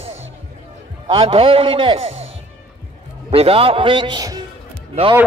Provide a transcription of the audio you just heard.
And holiness, without which no